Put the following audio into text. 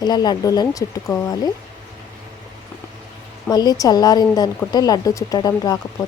ఇలా లడ్డూలను చుట్టుకోవాలి. మళ్ళీ చల్లారింది అనుకుంటే లడ్డు చుట్టడం రాకపోతే.